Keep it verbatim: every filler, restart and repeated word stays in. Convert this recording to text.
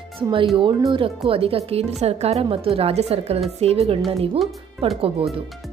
ಸುಮಾರು ಏಳ್ನೂರಕ್ಕೂ ಅಧಿಕ ಕೇಂದ್ರ ಸರ್ಕಾರ ಮತ್ತು ರಾಜ್ಯ ಸರ್ಕಾರದ ಸೇವೆಗಳನ್ನ ನೀವು ಪಡ್ಕೋಬೋದು.